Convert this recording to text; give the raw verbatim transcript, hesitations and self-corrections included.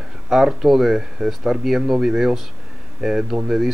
Harto de estar viendo videos eh, donde dicen